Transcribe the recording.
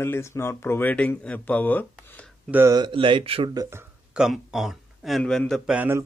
Is not providing power, the light should come on, and when the panel